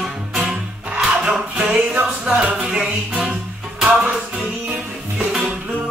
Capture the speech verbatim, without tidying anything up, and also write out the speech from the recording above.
I don't play those love games. I always leave me feeling blue.